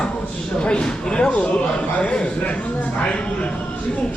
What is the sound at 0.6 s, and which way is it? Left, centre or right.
Speech, left.